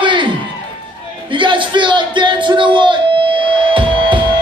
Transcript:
You guys feel like dancing or what?